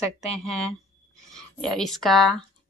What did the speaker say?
सकते हैं या इसका।